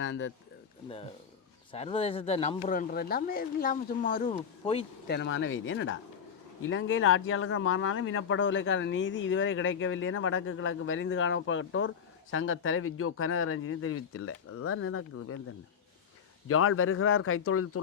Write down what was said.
அந்த இந்த சர்வதேசத்தை நம்புறன்ற எல்லாமே சும்மா ஒரு பொய்த்தனமான வேதி. என்னடா, இலங்கையில் ஆட்சியாளர்கள் மாறினாலும் இனப்படுகொலைக்கான நீதி இதுவரை கிடைக்கவில்லை என வடக்கு கிழக்கு வலிந்து காணப்பட்டோர் சங்க தலைவர் ஜோ கனகரஞ்சினி தெரிவித்துள்ளார். அதுதான் நடக்குது. என்ன யாழ் வருகிறார் கைத்தொழில்.